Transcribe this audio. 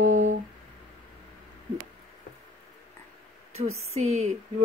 To see.